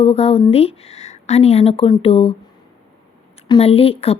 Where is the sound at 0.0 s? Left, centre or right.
Left.